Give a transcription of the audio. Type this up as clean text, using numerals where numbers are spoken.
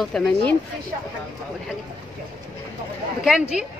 80. والحاجات بكام دي؟